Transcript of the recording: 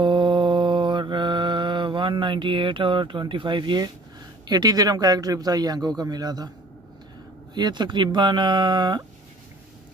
और 198 और 25, ये 80 दिरहम का एक ट्रिप था, यांगो का मिला था। ये तकरीबन।